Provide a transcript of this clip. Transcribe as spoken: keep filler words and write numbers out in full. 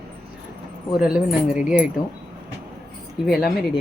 ஓரளவு நாங்கள் ரெடி ஆகிட்டோம். இவ எல்லாமே ரெடி.